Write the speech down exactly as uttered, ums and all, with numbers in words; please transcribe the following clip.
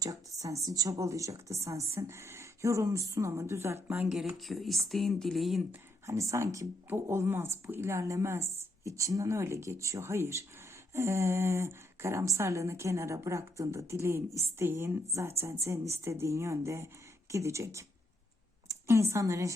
Da sensin, çabalayacak da sensin. Yorulmuşsun ama düzeltmen gerekiyor. İsteğin, dileğin, hani sanki bu olmaz, bu ilerlemez, içinden öyle geçiyor. Hayır. Ee, karamsarlığını kenara bıraktığında dileğin, isteğin zaten senin istediğin yönde gidecek. İnsanların